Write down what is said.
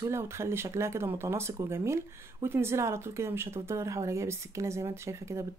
وتخلي شكلها كده متناسق وجميل، وتنزلي على طول كده، مش هتفضلي رايحة ولا جاية بالسكينة زي ما انت شايفه كده.